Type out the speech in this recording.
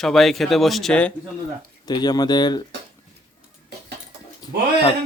সবাই খেতে বসছে। তো এই যে আমাদের।